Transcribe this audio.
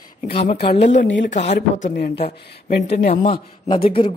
ఇంకా ఆమె కళ్ళల్లో నీళ్ళు కారిపోతున్నాయంట. వెంటనే అమ్మ నా దగ్గర